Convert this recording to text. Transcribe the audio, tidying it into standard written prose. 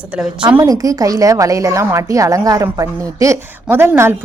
வச்சு அம்மனுக்கு கையில் வளையலெல்லாம் மாட்டி அலங்காரம் பண்ணிட்டு முதல் நாள்.